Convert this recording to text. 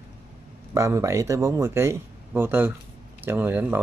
37 tới 40 kg, vô tư cho người đánh bảo.